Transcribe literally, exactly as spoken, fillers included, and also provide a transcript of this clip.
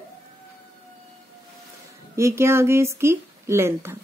ये क्या आ गई इसकी लेंथ आ गई।